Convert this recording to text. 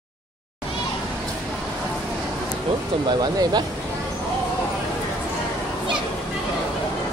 哦，仲唔係揾你咩？